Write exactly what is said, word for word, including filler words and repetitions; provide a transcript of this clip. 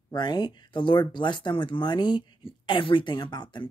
Right? The Lord blessed them with money and everything about them.